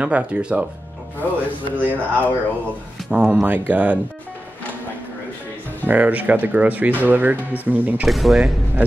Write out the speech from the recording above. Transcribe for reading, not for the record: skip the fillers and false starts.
Up after yourself. Bro, it's literally an hour old. Oh my god. My groceries. Mario just got the groceries delivered. He's been eating Chick-fil-A. As